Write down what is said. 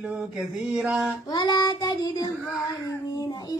كثيرا. ولا تزد الظالمين.